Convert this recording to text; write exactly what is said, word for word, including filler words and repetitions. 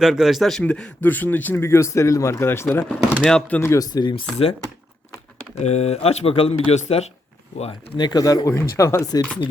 Arkadaşlar, şimdi dur şunun içini bir gösterelim arkadaşlara. Ne yaptığını göstereyim size. Ee, aç bakalım bir göster. Vay, ne kadar oyuncağı varsa hepsini.